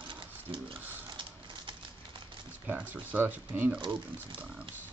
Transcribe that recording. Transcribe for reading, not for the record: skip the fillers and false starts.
Let's do this. These packs are such a pain to open sometimes.